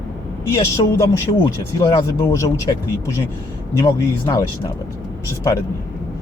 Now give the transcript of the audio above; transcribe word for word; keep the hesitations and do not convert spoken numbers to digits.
I jeszcze uda mu się uciec. Ile razy było, że uciekli i później nie mogli ich znaleźć nawet przez parę dni.